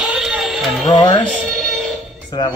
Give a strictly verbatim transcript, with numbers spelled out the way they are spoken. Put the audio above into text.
and roars. So that